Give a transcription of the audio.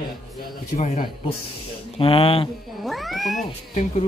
一番偉いボス。 Ah. ここのテンプル。